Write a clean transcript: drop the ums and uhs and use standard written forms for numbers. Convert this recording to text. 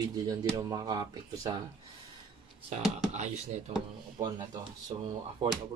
Video dyan, di naman makaka-apekto sa ayos na itong upuan na to. So affordable.